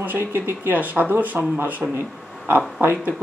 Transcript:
মশাইকে দেখিয়া সাদর সম্ভাষণে আপ্যায়িত।